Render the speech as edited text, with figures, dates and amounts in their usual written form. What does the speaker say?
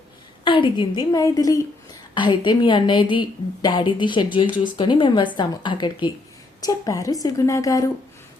అడిగింది మైథిలి. అయితే మీ అన్నయ్యది డాడీది షెడ్యూల్ చూసుకొని మేము వస్తాము అక్కడికి చెప్పారు సుగుణ గారు.